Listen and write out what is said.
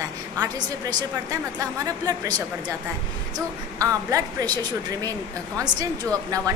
है। आर्टरीज पे प्रेशर पड़ता है मतलब हमारा ब्लड प्रेशर बढ़ जाता है। So blood pressure should remain constant, जो अपना।